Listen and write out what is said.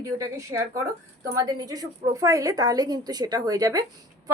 ভিডিওটাকে শেয়ার করো তোমাদের নিজস্ব প্রোফাইলে, তাহলে কিন্তু সেটা হয়ে যাবে।